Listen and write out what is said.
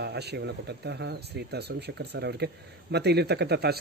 ಆಶಯವನ್ನು ಕೊಟ್ಟಂತಹ ಶ್ರೀಯುತ ಸೋಮಶೇಖರ್ ಸರ್ ಅವರಿಗೆ ಮತ್ತು ಇಲ್ಲಿರ್ತಕ್ಕಂಥ.